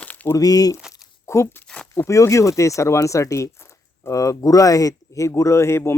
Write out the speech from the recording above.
पूर्वी खूप उपयोगी होते सर्वांसाठी. गुरं आहेत, हे गुरं हे.